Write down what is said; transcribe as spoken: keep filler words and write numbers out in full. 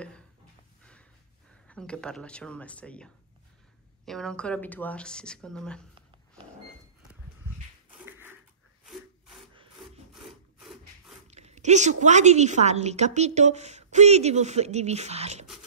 Anche Perla ce l'ho messa io. Devono ancora abituarsi, secondo me. Adesso qua devi farli, capito? Qui devo devi farlo.